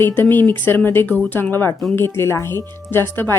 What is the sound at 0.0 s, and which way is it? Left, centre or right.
A woman's voice, left.